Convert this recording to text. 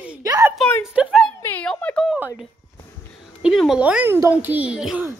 You have phones, defend me! Oh my god! Leave them alone, donkey!